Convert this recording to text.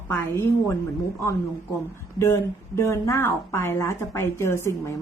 ไปยิ่งวนเหมือน move on วงกลม เดินเดินหน้าออกไปแล้วจะไปเจอสิ่งใหม่